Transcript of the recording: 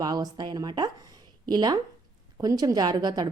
బాగా వస్తాయి అన్నమాట. ఇలా కొంచెం జారుగా.